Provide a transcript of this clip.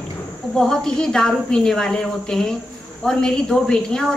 वो बहुत ही दारू पीने वाले होते हैं और मेरी दो बेटियां और।